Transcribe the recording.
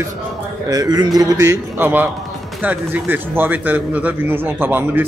Ürün grubu değil ama tercih edecekler için Huawei tarafında da Windows 10 tabanlı bir